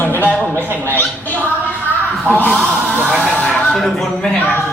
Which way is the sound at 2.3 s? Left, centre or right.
Left.